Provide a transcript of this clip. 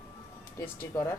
Tasty করার।